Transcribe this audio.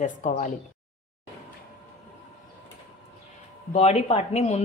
చేసుకోవాలి. బాడీ పార్ట్ని ముందు.